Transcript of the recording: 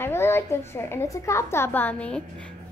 I really like this shirt, and it's a crop top on me.